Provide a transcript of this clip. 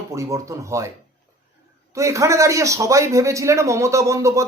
পরিবর্তন হয়। তো এখানে দাঁড়িয়ে সবাই ভেবেছিলেন মমতা বন্দ্যোপাধ্যায়।